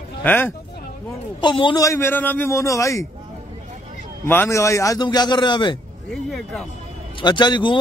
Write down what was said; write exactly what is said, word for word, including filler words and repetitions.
हैं? ओ मोनू भाई, मेरा नाम भी मोनू है भाई। मान गए भाई। आज तुम क्या कर रहे हो यहाँ पे? अच्छा जी, घूमो।